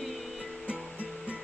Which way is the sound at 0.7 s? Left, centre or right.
Right.